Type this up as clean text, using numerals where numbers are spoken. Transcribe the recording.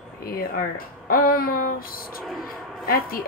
We are almost at the